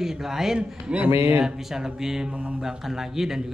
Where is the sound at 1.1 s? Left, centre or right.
Right.